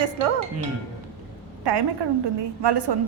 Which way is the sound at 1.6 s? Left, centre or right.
Right.